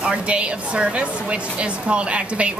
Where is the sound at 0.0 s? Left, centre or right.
Right.